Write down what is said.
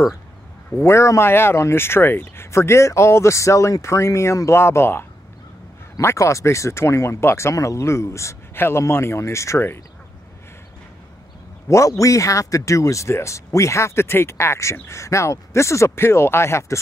Where am I at on this trade? Forget all the selling premium, blah, blah. My cost basis is 21 bucks. I'm going to lose hella money on this trade. What we have to do is this. We have to take action. Now, this is a pill I have to